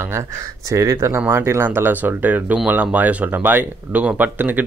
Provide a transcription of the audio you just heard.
சரி தலை மாட்டிடலாம் தலை சொல்லிட்டு டூமெல்லாம் பாய சொல்லிட்டேன். பாய் டூமை பட்டுன்னு.